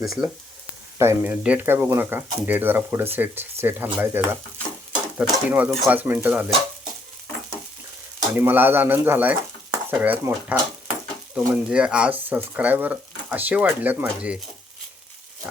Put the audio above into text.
दिसलं time, date काय बघू नका, डेट जरा पुढं सेट सेट हल्ला आहे त्याचा. तर 3 वाजून 5 मिनटं झाले आणि मला आज आनंद झाला आहे सगळ्यात मोठा, तो म्हणजे आज सबस्क्रायबर असे वाढल्यात माझे.